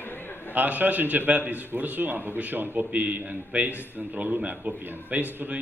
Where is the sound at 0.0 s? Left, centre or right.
Left.